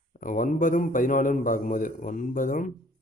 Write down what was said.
9ம் 14ன்னு பார்க்கும்போது 9ம்.